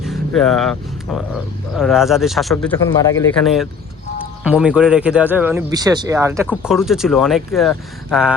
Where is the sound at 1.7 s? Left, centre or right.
Centre.